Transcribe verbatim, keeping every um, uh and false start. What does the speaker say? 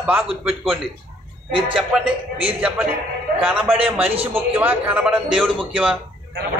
బాగా గుర్తుపెట్టుకోండి. మీరు చెప్పండి, మీరు చెప్పండి, కనబడే మనిషి ముఖ్యమా, కనబడని దేవుడు ముఖ్యమా?